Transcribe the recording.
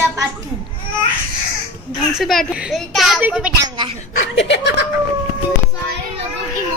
ढंग से बैठो। उल्टा आपको बिठाऊंगा। सारे लोगों की।